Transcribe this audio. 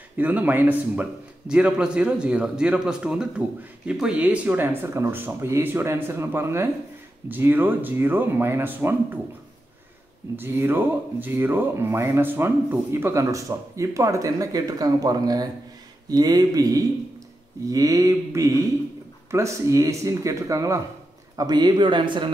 இது வந்து minus symbol. 0 plus 0 0, 0 plus 2 வந்து 2. இப்போ ஏசியோட ஆன்சர் கண்டுபிடிச்சிட்டோம். இப்போ ஏசியோட ஆன்சர் என்ன பாருங்கள், 0 0 -1 2, 0 0 -1 2. இப்போ கண்டுபிடிச்சிட்டோம். இப்போ அடுத்து என்ன கேட்டிருக்காங்க பாருங்கள், ஏபி ப்ளஸ் ஏசின்னு கேட்டிருக்காங்களா? அப்போ ஏபியோட ஆன்சர் என்ன?